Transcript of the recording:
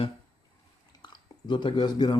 Dlatego ja zbieram.